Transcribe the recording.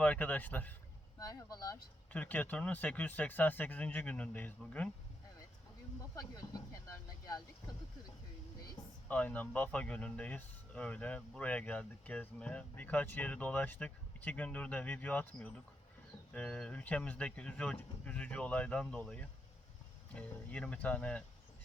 Arkadaşlar. Merhabalar. Türkiye turunun 888. günündeyiz bugün. Evet, bugün Bafa Gölü'nün kenarına geldik. Kapıkırı köyündeyiz. Aynen, Bafa Gölü'ndeyiz. Öyle buraya geldik gezmeye. Birkaç yeri dolaştık. 2 gündür de video atmıyorduk. Ülkemizdeki üzücü olaydan dolayı 20 tane.